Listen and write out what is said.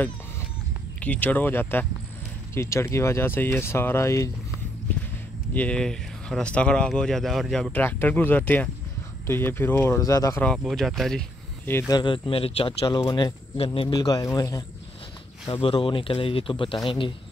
कीचड़ हो जाता है, कीचड़ की वजह से ये सारा ही ये रास्ता ख़राब हो जाता है और जब ट्रैक्टर गुजरते हैं तो ये फिर और ज़्यादा ख़राब हो जाता है जी। इधर मेरे चाचा लोगों ने गन्ने भी लगाए हुए हैं, अब रो निकलेगी तो बताएंगे।